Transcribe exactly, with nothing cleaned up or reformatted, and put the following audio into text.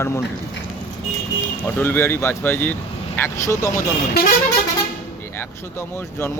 প্রধানমন্ত্রী অটল বিহারী বাজপেয়ীজির একশোতম জন্মদিন। এই একশোতম জন্ম।